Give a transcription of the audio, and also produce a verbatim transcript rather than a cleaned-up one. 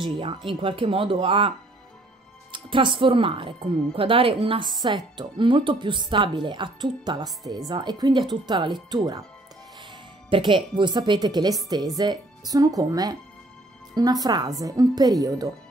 In qualche modo a trasformare, comunque a dare un assetto molto più stabile a tutta la stesa e quindi a tutta la lettura, perché voi sapete che le stese sono come una frase, un periodo.